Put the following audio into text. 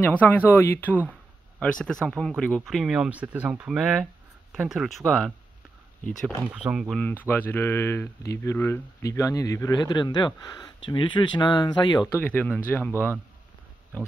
영상에서 E2 R세트 상품 그리고 프리미엄 세트 상품에 텐트를 추가한 이 제품 구성군 두 가지를 리뷰 아닌 리뷰를 해드렸는데요. 지금 일주일 지난 사이에 어떻게 되었는지 한번.